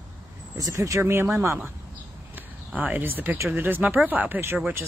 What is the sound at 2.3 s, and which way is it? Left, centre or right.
Speech, right.